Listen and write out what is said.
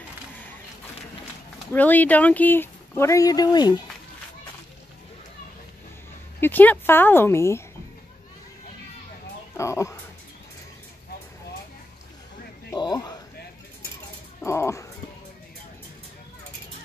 Really, donkey? What are you doing? You can't follow me. Oh. Oh. Oh.